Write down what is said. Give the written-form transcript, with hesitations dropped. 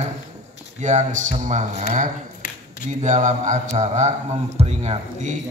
Yang semangat di dalam acara memperingati.